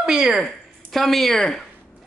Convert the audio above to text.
Come here. Come here.